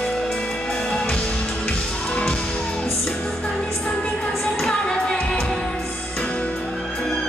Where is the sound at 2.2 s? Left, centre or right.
Centre.